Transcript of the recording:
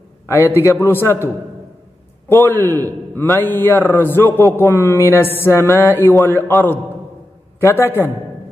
Ayat 31. Qul may yarzuqukum minas sama'i wal ard. Katakan,